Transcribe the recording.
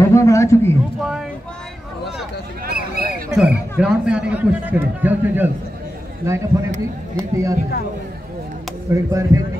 बढ़ा चुकी है। सर ग्राउंड में आने की कोशिश करें जल्द से जल्द, लाइन अप होने के लिए तैयार है। और एक बार फिर।